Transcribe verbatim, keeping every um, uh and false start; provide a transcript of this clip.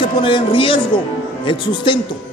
Que poner en riesgo el sustento.